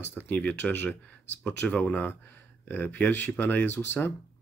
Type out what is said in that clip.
Ostatniej wieczerzy spoczywał na piersi Pana Jezusa.